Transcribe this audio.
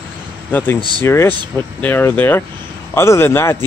Nothing serious, but they are there. Other than that,